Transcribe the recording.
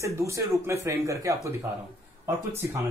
दूसरे रूप में फ्रेम करके आपको दिखा रहा हूं और कुछ सिखाना।